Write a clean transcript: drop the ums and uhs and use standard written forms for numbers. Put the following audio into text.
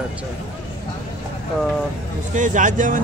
अच्छा। उसके जात।